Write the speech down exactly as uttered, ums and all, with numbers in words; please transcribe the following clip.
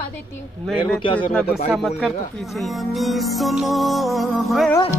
देती हूँ। मेरे को क्या नहीं नहीं, तू इतना जरूरत है भाई बोलने गुस्सा मत कर, तू का? पीछे ही है। ओए ओए।